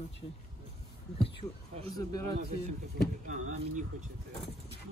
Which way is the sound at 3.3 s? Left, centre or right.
Right.